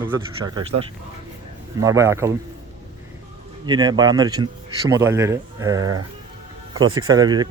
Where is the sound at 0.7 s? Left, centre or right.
Right.